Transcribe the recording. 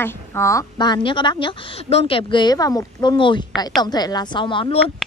Đó, bàn nhé các bác nhé. Đôn kẹp ghế và một đôn ngồi. Đấy, tổng thể là 6 món luôn.